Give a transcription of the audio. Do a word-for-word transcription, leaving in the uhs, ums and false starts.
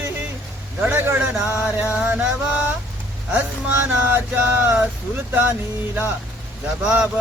गडगडणाऱ्या नवा अस्मानाच्या सुलतानीला जबाब.